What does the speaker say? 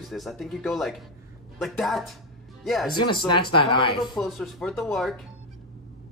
This. I think you go like that. Yeah. He's gonna snatch that knife. Come a little closer for the work.